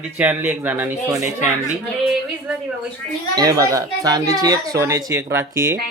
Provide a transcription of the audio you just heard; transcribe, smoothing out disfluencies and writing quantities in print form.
चांदीची आणली एक जणांनी, सोन्याची आणली. हे बघा, चांदीची एक, सोन्याची एक राखी आहे.